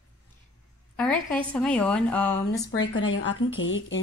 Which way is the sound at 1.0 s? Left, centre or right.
Centre.